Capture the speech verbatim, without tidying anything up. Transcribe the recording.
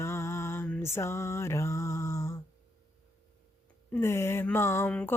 사랑 내 마음과.